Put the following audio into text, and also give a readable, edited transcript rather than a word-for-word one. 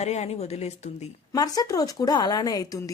సరే అని వదిలేస్తుంది. మరుసటి రోజు కూడా అలానే అవుతుంది.